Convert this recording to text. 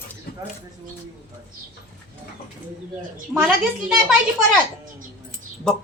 मला दिसली नाही पाहिजे परत. बघ.